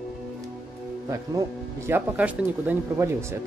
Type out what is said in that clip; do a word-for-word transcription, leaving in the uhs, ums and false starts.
Так, ну, я пока что никуда не провалился.